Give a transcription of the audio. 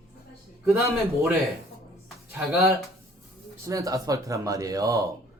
그 다음에 모래, 자갈, 시멘트, 아스팔트란 말이에요.